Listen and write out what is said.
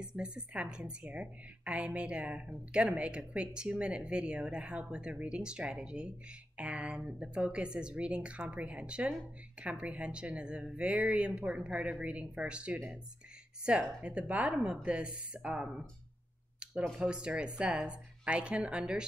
It's Mrs. Thomkins here. I'm gonna make a quick 2-minute video to help with a reading strategy, and the focus is reading comprehension. Comprehension is a very important part of reading for our students. So at the bottom of this little poster, it says, I can